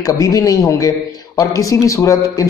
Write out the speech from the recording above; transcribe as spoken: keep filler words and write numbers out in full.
कभी भी नहीं होंगे और किसी भी सूरत इन।